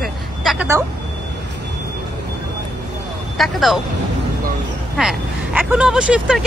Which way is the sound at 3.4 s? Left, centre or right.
Centre.